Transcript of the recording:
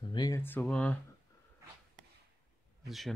Még egy szoba. Ez is ilyen.